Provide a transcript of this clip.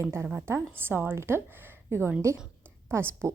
తర్వాత సాల్ట్, ఇగోండి పసుపు.